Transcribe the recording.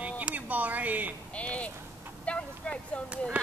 Give me a ball right here. Hey, down the strike zone, William.